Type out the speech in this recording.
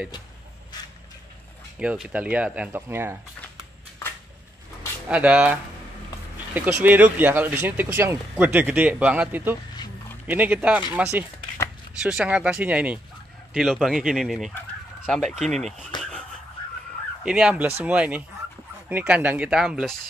Itu. Yuk kita lihat entoknya. Ada tikus wiruk ya. Kalau di sini tikus yang gede-gede banget itu. Ini kita masih susah ngatasinya ini. Dilobangi gini nih. Sampai gini nih. Ini ambles semua ini. Ini kandang kita ambles.